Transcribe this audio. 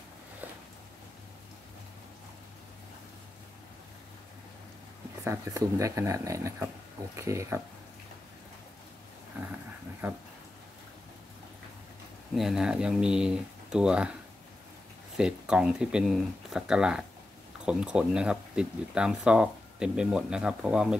ทราบจะซูมได้ขนาดไหนนะครับโอเคครับ นะครับ เนี่ยนะยังมีตัว เศษกล่องที่เป็นสักหลาดขนๆนะครับติดอยู่ตามซอกเต็มไปหมดนะครับเพราะว่าไม่